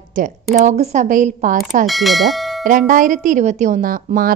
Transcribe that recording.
Act ലോക്സഭയിൽ പാസാക്കിയത് 2021 March.